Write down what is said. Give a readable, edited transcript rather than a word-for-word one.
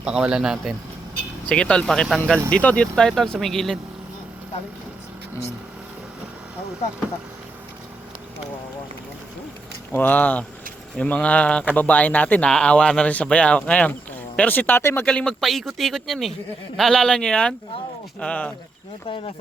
Pakawalan natin. Sige tol, pakitanggal. Dito, dito tayo tol, sa may gilid. Utak, utak. Kawawa naman ito. Wow. Yung mga kababayan natin, naaawa na rin sa bayawak ngayon. Pero si tatay magaling magpaikot-ikot niyan eh. Naalala niyo yan? Ah. Noon tayo nasa